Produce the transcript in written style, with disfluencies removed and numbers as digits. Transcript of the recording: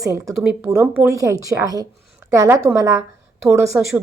असेल तर तुम्ही पुरणपोळी घ्यायची आहे. त्याला तुम्हाला थोडंसं शुद्ध.